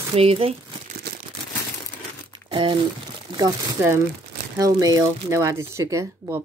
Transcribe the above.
Smoothie. Got some wholemeal, no added sugar,